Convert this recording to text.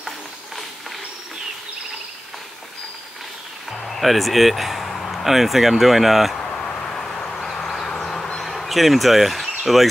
That is it. I don't even think I'm doing, can't even tell you. The legs